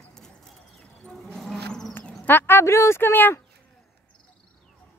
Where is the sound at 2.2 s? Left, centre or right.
Left.